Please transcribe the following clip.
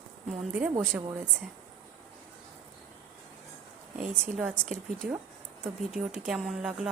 মন্দিরে বসে পড়েছে। এই ছিল আজকের ভিডিও। তো ভিডিওটি কেমন লাগলো?